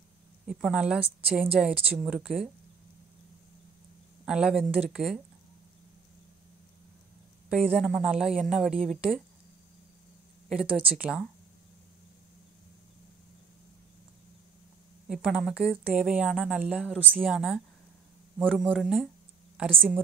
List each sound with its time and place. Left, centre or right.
0.5 s a woman's voice: centre
4.3 s a woman's voice: centre
7.4 s a woman's voice: centre
10.5 s a woman's voice: centre
15.0 s a woman's voice: centre